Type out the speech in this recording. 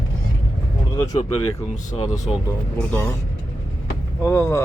Burada da çöpler yakılmış sağda solda. Burada. Allah Allah.